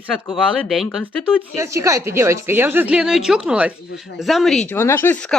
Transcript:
Святкували День Конституції. Чекайте, дівчатки, я вже з Леною чокнулась. Замріть, вона щось скаже.